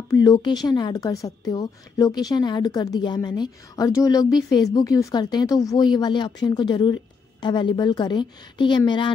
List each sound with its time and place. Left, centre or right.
0.1 s a woman's voice: centre